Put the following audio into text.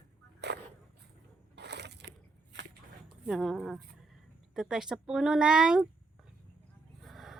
Ito tayo sa puno ng